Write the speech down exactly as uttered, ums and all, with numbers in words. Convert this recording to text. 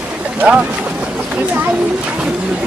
Ja.